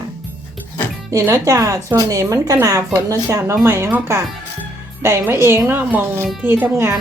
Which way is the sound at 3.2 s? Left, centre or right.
Right.